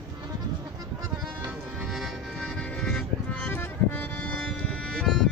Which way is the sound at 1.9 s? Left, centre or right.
Centre.